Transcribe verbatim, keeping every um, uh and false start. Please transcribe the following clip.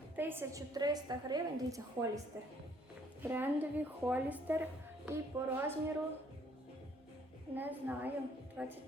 тисяча триста гривень, дивіться, Холістер. Брендові Холістер. І по розміру, не знаю, двадцять.